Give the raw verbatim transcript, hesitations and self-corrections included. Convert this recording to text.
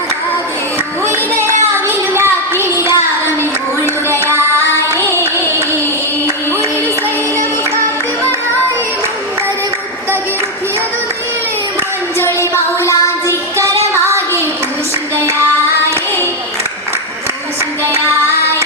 പൂരിതരാവിലും രാക്കിളി രാഗമിൽ മൂളുകയായേ. ഉയിര് സൈനബു ഫാത്തിമയായി മുമ്പരെ മുത്തകി റുഖിയതു നീളെ. മൊഞ്ചൊളി മൗലാഞ്ചിക്കരമാകെ പൂശുകയായേ, പൂശുകയായേ.